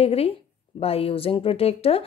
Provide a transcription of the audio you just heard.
Degree by using protractor.